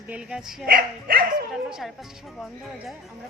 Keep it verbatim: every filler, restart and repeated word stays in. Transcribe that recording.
বেলগাছিয়া হসপিটালটা সাড়ে পাঁচটার সময় বন্ধ হয়ে যায়। আমরা।